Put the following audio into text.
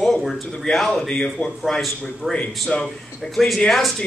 Forward to the reality of what Christ would bring. So Ecclesiastes.